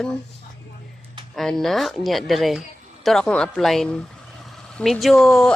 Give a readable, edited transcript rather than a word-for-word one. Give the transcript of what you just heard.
Ana, nya dire. Ito akong upline. Medyo.